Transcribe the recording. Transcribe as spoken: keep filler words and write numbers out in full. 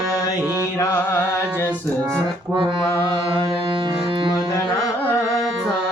ही राजस सकुमार मदनाचा.